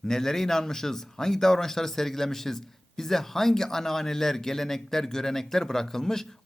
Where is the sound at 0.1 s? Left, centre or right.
Centre.